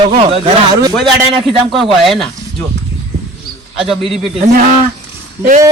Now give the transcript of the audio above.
ઘરે હારું કોઈ દાડા એના ખીચામાં કોઈ હોય ના. જો. આ જો બીડી પીટી. અલ્યા એ.